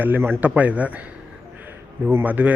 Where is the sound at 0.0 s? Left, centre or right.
Right.